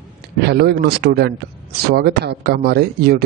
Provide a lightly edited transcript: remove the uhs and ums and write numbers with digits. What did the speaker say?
Hello IGNOU student, स्वागत है आपका हमारे यूट्यूब।